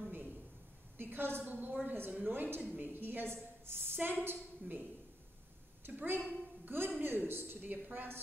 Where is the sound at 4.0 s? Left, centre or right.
Right.